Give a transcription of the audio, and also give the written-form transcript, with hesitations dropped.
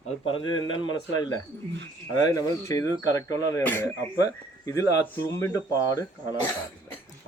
അത് പറഞ്ഞത് എന്താണെന്ന് മനസ്സിലായില്ലേ? അതായത് നമ്മൾ ചെയ്തത് കറക്റ്റാണോ അറിയാമേ. അപ്പം ഇതിൽ ആ തുരുമ്പിന്റെ പാട് കാണാൻ പാടില്ല.